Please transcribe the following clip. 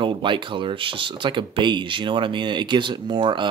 Old white color. It's like a beige, you know what I mean? It gives it more